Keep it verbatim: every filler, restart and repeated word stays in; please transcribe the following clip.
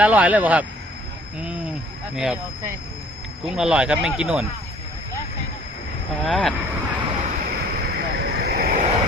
อร่อยเลยบ่ครับ อืมนี่ครับ ถุงอร่อยครับแมงกินนน ปาด